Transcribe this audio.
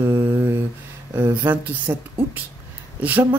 27 août. Je me